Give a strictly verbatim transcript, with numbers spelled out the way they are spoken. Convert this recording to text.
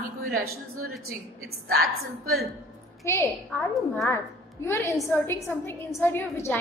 ही कोई rashes or itching. It's that simple. Hey, are you mad? You are inserting something inside your vagina.